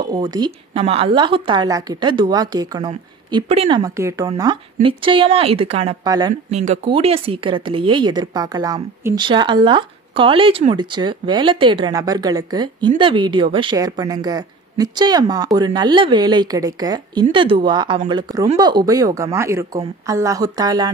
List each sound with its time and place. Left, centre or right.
0.0 s speech: centre
6.5 s speech: right